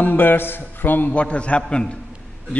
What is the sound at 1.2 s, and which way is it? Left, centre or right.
Speech, left.